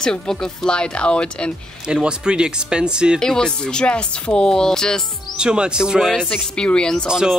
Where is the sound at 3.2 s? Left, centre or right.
Centre.